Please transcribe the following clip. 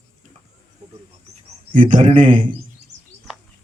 ఈ ధరణి.